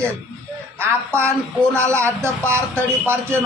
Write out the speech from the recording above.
आपण कोणाला हद्दपार तडीपारचे.